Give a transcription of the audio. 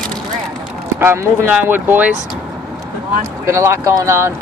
Moving onward, boys. Been a lot going on.